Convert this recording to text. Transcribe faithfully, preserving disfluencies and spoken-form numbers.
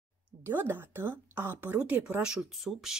Deodată a apărut iepurașul Țup și